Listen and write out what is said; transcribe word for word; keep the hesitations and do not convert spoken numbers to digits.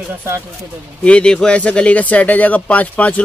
साठ रुपये दर्जन। ये देखो ऐसा गले का सेट आ जाएगा पाँच पाँच।